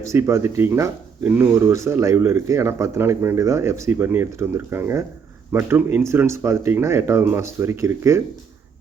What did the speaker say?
FC பார்த்துட்டிங்கன்னா இன்னும் ஒரு வருஷம் லைவில் இருக்குது. ஏன்னா 10 நாளைக்கு முன்னாடி தான் எஃப்சி பண்ணி எடுத்துகிட்டு வந்திருக்காங்க. மற்றும் இன்சூரன்ஸ் பார்த்துட்டிங்கன்னா 8வது மாதத்து வரைக்கும் இருக்குது.